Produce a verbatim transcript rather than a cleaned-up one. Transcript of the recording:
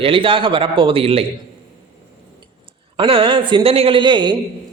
எளிதாக வரப்போவது இல்லை. ஆனால் சிந்தனைகளிலே.